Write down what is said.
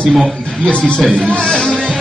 16.